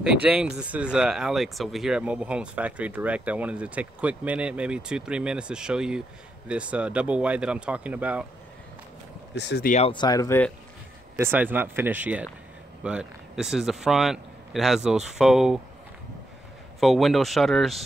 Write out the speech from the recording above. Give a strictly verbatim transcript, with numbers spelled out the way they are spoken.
Hey James, this is uh, Alex over here at Mobile Homes Factory Direct. I wanted to take a quick minute, maybe two, three minutes to show you this uh, double wide that I'm talking about. This is the outside of it. This side's not finished yet, but this is the front. It has those faux, faux window shutters.